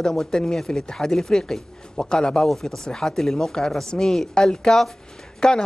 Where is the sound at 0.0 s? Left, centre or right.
Centre.